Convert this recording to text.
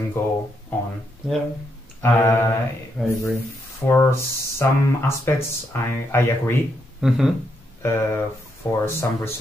Go on. Yeah, I agree. For some aspects, I agree. For some